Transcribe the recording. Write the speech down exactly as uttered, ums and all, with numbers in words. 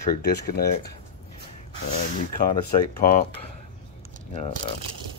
True disconnect, uh, new condensate pump, uh,